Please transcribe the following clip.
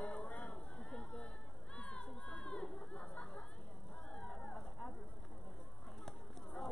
We couldn't do it because the police on the way and you had to have an address before they would take.